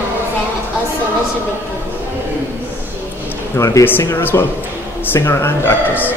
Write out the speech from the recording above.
I'm also a little bit good. You want to be a singer as well? Singer and actress.